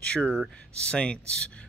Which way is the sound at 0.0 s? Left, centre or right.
Centre.